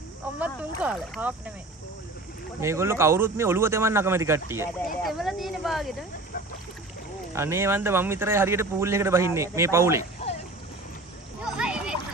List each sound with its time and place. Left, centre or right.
0.4 s speech: centre
2.6 s a man's voice: centre
7.3 s a man's voice: centre
11.4 s a sound: centre